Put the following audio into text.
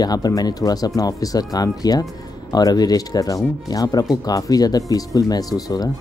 जहाँ पर मैंने थोड़ा सा अपना ऑफिस का काम किया और अभी रेस्ट कर रहा हूँ। यहाँ पर आपको काफ़ी ज़्यादा पीसफुल महसूस होगा।